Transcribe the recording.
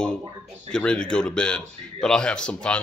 Get ready to go to bed, but I'll have some final.